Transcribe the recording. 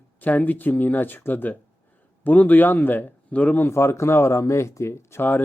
Kendi kimliğini açıkladı. Bunu duyan ve durumun farkına varan Mehdi çare.